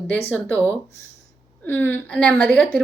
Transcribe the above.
ఉద్దేశంతో నెమ్మదిగా.